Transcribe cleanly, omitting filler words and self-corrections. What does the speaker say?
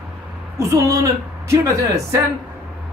Uzunluğunu kilometre sen.